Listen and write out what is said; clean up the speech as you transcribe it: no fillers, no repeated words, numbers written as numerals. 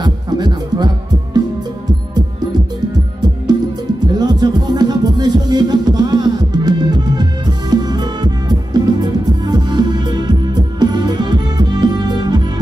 คำแนะนำครับ เป็นรอบเฉพาะนะครับผมในช่วงนี้ครับมา